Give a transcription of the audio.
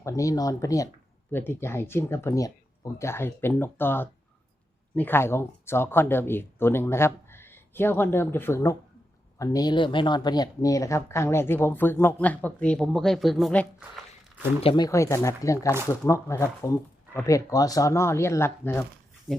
วันนี้นอนพะเนียดเพื่อที่จะให้ชินกับพะเนียด ผมจะให้เป็นนกต่อ ในข่ายของสอคอนเดิมอีกตัวหนึ่งนะครับเขี้ยวคอนเดิมจะฝึกนก วันนี้เริ่มให้นอนพะเนียดนี่แหละครับครั้งแรกที่ผมฝึกนกนะปกติผมไม่เคยฝึกนกเลย ผมจะไม่ค่อยถนัดเรื่องการฝึกนกนะครับ ผมประเภทกศนเลี้ยนลัดนะครับ